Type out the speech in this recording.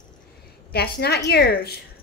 That's not yours.